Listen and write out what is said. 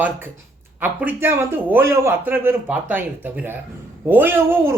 Park. அப்படித்தான் வந்து ஓயோவை அத்தனை பேரும் பார்த்தாங்களே தவிர ஓயோவோ ஒரு